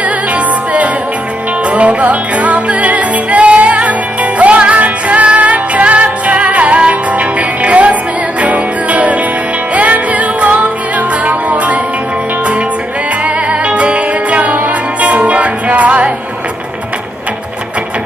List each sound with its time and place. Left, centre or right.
1.7 s music: right
13.5 s music: right